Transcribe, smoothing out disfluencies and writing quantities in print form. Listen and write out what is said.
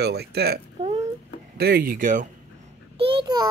Go like that. There you go.